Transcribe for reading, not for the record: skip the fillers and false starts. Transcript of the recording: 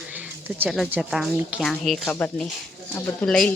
તો ચલો જતા અમે, ક્યાં હે ખબર નહીં. આ બધું લઈ.